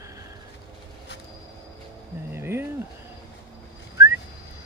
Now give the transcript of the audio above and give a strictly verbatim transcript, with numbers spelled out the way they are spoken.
There we go.